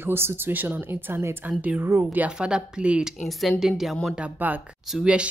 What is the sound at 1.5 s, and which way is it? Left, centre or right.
Speech, right.